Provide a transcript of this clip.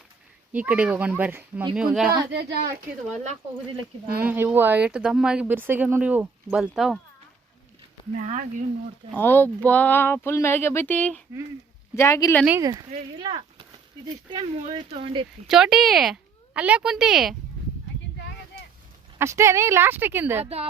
ಈ ಕಡೆಗೆ ಹೋಗೋಣ ಬರ್ರಿ. ಮಮ್ಮಿ ಹೋಗ. ಅದೇ ಜಾಗ ಹಾಕಿದ್ವು, ಅಲ್ಲಾಕ್ ಹೋಗುದಿಲ್ಲ. ಇವು ಎಷ್ಟು ದಮ್ಮಾಗಿ ಬಿರ್ಸಿಗೆ ನೋಡಿ, ಇವು ಬಲ್ತಾವ. ಮ್ಯಾಗ ಇವ್ ನೋಡ್ತೇವೆ. ಒಬ್ಬ ಫುಲ್ ಮ್ಯಾಗೆ ಬೈತಿ, ಜಾಗಿಲ್ಲ ನೀಗ. ಇಲ್ಲ, ಇದಿಷ್ಟೇ ಮೂವಿ ತಗೊಂಡೈತಿ. ಚೋಟಿ, ಅಲ್ಲೇ ಕುಂತಿ ಅಷ್ಟೇ ನೀ ಲಾಸ್ಟ್ ಕಿಂದ. ಅದು.